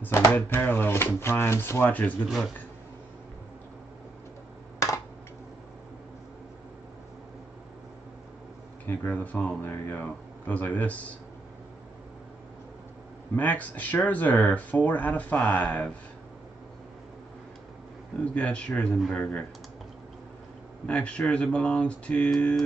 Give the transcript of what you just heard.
It's a red parallel with some prime swatches. Good luck. Can't grab the foam. There you go. Goes like this. Max Scherzer, 4 out of 5. Who's got Scherzenberger? Max Scherzer belongs to